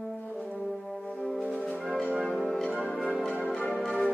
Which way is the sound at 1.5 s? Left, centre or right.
Centre.